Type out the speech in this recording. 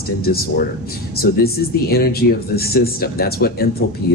In disorder. So this is the energy of the system. That's what enthalpy